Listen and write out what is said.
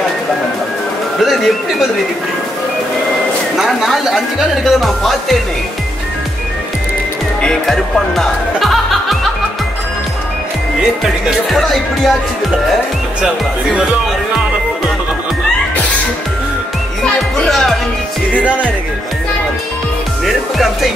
Brother, இது எப்படி brother, இது எப்படி? நான் 4-5 கால் எடுக்கிறத நான் பார்த்தேனே. ஏ கருப்பண்ணா, எப்படா இப்படி ஆச்சு இதுல? இது எப்படா அழிஞ்சிச்சு? இதுதானே எனக்கு பயங்கரமா இருக்கு. நெருப்பு காமிச்சா.